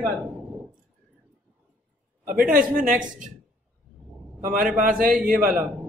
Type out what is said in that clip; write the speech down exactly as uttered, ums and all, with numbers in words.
बात। अब बेटा इसमें नेक्स्ट हमारे पास है ये वाला।